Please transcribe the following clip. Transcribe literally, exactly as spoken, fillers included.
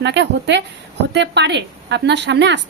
আপনাকে হতে হতে পারে, আপনার সামনে আসতে।